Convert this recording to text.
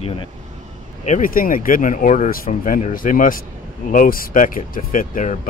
unit. Everything that Goodman orders from vendors, they must low spec it to fit their